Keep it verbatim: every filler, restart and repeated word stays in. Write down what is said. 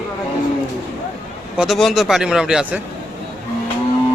কত পর্যন্ত পাটি মোটামুটি আছে?